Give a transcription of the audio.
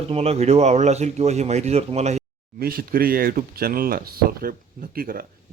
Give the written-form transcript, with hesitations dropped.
तुम्हाला व्हिडिओ आवडला असेल किंवा ही माहिती जर तुम्हाला, मी शेतकरी या यूट्यूब चॅनलला सबस्क्राईब नक्की करा.